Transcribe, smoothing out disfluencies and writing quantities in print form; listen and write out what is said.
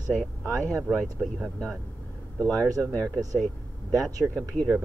Say, I have rights, but you have none. The liars of America say, that's your computer,